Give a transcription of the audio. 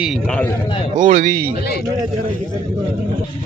16 20.